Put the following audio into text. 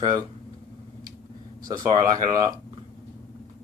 Pro. So far I like it a lot.